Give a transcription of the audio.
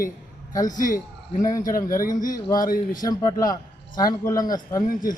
కలిసి విన్నవించడం జరిగింది. వారు ఈ విషయం పట్ల సానుకూలంగా స్పందించి.